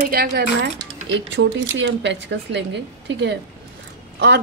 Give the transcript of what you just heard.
क्या करना है, एक छोटी सी हम पेचकस लेंगे, ठीक है, और।